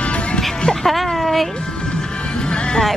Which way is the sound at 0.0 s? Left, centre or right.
Left.